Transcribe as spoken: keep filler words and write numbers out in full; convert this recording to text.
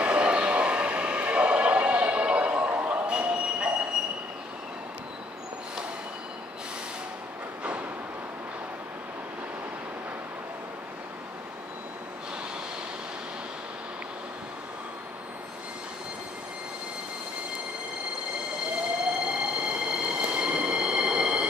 皆様のご協力をお願いします。